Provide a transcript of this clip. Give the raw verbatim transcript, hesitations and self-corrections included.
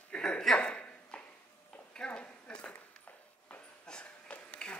Good. Heel. Come on. Let's go. Let's go. Come on.